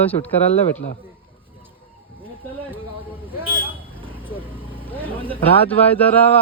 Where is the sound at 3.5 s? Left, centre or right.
Centre.